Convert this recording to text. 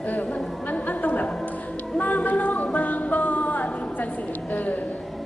ມັນຕ້ອງແບບ ມາລອງເບິ່ງບໍ່ ຈັ່ງຊີ້.